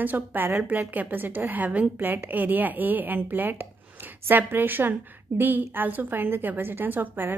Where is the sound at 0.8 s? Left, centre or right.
Right.